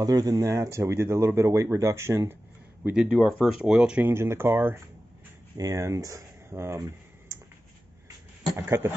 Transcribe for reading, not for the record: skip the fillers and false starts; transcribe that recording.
Other than that, we did a little bit of weight reduction. We did do our first oil change in the car, and I cut the